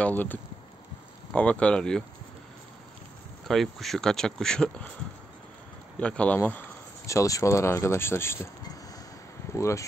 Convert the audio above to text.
Aldırdık. Hava kararıyor. Kayıp kuşu, kaçak kuşu yakalama çalışmalar arkadaşlar işte. Uğraş.